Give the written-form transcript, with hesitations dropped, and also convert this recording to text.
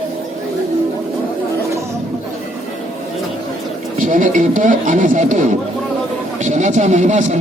क्षण येतो आणि जातो, क्षणाचा महिमा.